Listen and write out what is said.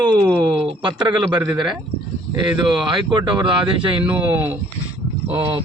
ಪತ್ರಗಳು ಬರೆದಿದ್ದಾರೆ. ಇದು ಹೈಕೋರ್ಟ್ ಅವರ ಆದೇಶ ಇನ್ನೂ.